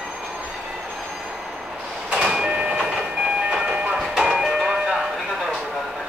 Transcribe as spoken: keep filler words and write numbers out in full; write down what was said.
ご乗車ありがとうございました。